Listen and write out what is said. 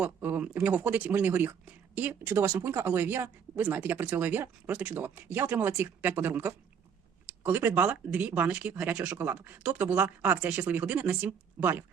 В нього входить мильний горіх. І чудова шампунька алоє Віра. Ви знаєте, як працює алоє Віра, просто чудово. Я отримала цих 5 подарунків, коли придбала дві баночки гарячого шоколаду. Тобто була акція "Щасливі години" на 7 балів.